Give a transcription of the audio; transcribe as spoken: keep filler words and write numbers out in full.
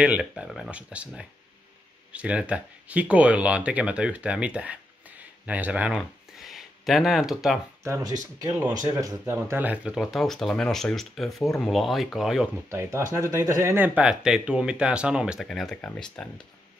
Hellepäivä menossa tässä näin. Sillä, että hikoillaan tekemättä yhtään mitään. Näinhän se vähän on. Tänään tota, täällä on siis, kello on sen verran, että täällä on tällä hetkellä tuolla taustalla menossa just formula-aikaa ajot, mutta ei taas näytetä niitä sen enempää, ettei tuo mitään sanomista keneltäkään mistään. Niin tota.